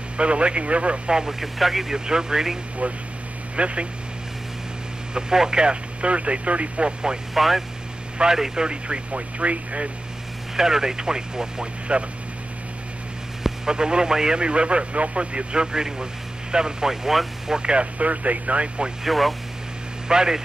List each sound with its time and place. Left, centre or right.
0.2 s speech: right
1.4 s speech: centre
2.0 s speech: centre
2.8 s speech: right
5.1 s speech: centre; by 6.9 s right
7.3 s speech: centre
8.2 s speech: centre; by 9.8 s right
10.5 s speech: centre
13.4 s speech: centre
15.6 s speech: centre
17.6 s speech: right
19.0 s speech: centre
20.1 s speech: centre